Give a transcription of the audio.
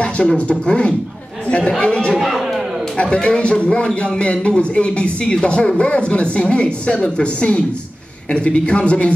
Bachelor's degree. At the age of 1, young man knew his ABCs. The whole world's gonna see he ain't settling for C's. And if he becomes a musician,